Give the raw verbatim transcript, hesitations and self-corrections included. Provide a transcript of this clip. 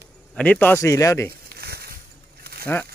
อันนี้ตอสี่แล้วดิ ฮะ